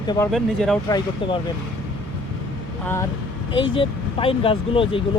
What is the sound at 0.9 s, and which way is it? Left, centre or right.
Speech, centre.